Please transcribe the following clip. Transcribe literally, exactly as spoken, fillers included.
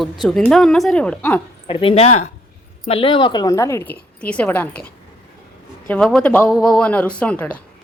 చూపిందా ఉన్నా సరే ఇవ్వడు. ఆ, పడిపోయిందా? మళ్ళీ ఒకళ్ళు ఉండాలి వీడికి తీసివ్వడానికి. ఇవ్వకపోతే బావు బావు అని అరుస్తూ ఉంటాడు.